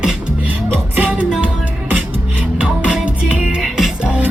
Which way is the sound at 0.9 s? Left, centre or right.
Right.